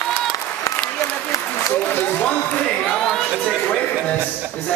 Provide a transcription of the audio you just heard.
So if there's one thing I want you to take away from this, is that